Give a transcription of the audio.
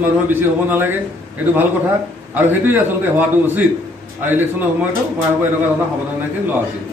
মানুহৰ বেছি হ'ব নালাগে, এইটো ভাল কথা আৰু সেইটোৱেই আচলতে হোৱাটো উচিত। আৰু ইলেকশ্যনৰ সময়তো মই ভাবোঁ এনেকুৱা ধৰণৰ সাৱধানতাখিনি লোৱা উচিত।